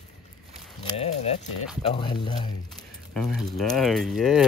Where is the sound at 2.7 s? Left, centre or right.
Centre.